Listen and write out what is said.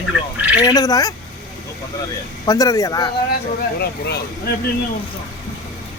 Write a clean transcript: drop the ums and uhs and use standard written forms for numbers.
என்ன சொன்னாங்க? 15 ரியாலா? எப்படி?